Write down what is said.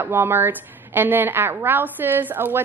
Walmart. And then at Rouse's, what